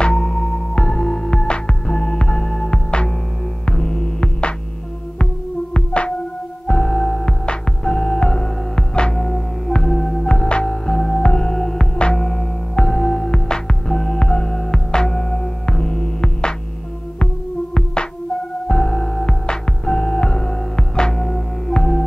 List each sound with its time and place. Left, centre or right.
0.0 s music: centre
18.7 s music: centre